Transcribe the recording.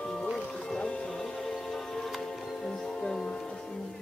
Jo, ich glaube.